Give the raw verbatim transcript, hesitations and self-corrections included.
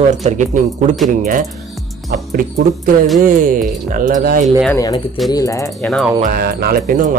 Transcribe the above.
ஒருத்தர்கிட்ட நீங்கள் கொடுக்குறீங்க. அப்படி கொடுக்குறது நல்லதா இல்லையான்னு எனக்கு தெரியல. ஏன்னா அவங்க நாளை பின்ன உங்கள்.